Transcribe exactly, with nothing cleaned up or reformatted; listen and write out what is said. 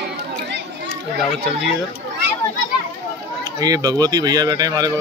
दावत चल रही है इधर। ये भगवती भैया बैठे हैं हमारे।